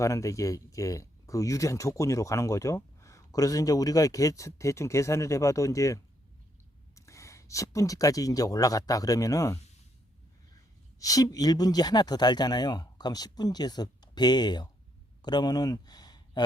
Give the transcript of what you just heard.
가는데 이게 그 유리한 조건으로 가는 거죠. 그래서 이제 우리가 대충 계산을 해봐도 이제 10분지까지 이제 올라갔다 그러면은 11분지 하나 더 달잖아요. 그럼 10분지에서 배예요. 그러면은